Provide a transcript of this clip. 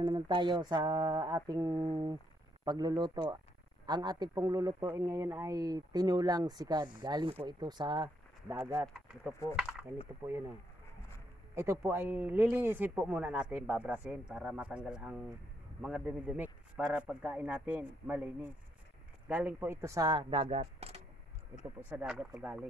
Naman tayo sa ating pagluluto. Ang ating pong lulutuin ngayon ay tinulang sikad. Galing po ito sa dagat. Ito po, ganito po yun. Oh. Ito po ay lilinisin po muna natin, babrasin para matanggal ang mga dumi-dumi para pagkain natin malinis. Galing po ito sa dagat. Ito po sa dagat po galing.